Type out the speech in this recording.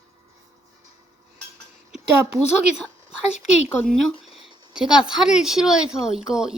자, 보석이 40개 있거든요. 제가 살을 싫어해서 이거.